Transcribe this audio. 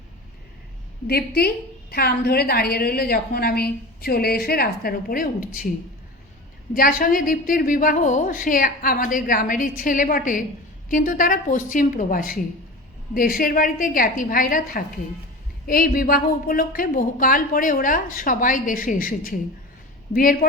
দীপ্তি থাম ধরে দাঁড়িয়ে রইল যখন আমি চলে এসে রাস্তার উপরে উঠছি। যার সঙ্গে দীপ্তির বিবাহ সে আমাদের গ্রামেরই ছেলে বটে, কিন্তু তারা পশ্চিম প্রবাসী, দেশের বাড়িতে জ্ঞাতি ভাইরা থাকে। এই বিবাহ উপলক্ষে বহুকাল পরে ওরা সবাই দেশে এসেছে। বিয়ের পর।